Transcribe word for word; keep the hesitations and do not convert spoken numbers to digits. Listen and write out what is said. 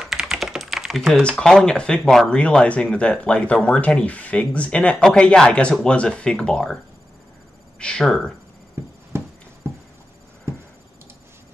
Because calling it a fig bar, I'm realizing that, like, there weren't any figs in it. Okay, yeah, I guess it was a fig bar. Sure.